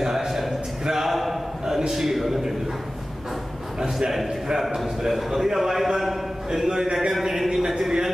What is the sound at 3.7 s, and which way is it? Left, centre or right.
A man's voice, centre.